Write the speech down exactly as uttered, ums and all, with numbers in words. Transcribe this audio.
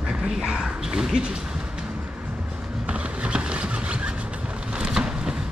All right, buddy, I'm gonna get you.